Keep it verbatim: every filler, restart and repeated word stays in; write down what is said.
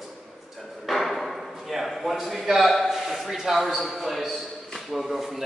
Ten thirty. Yeah, once we've got the three towers in place, we'll go from there.